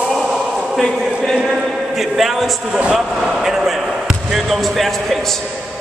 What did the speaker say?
Take the defender, get balanced to go up and around. Here goes fast pace.